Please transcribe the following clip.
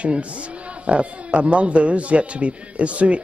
Among those yet to be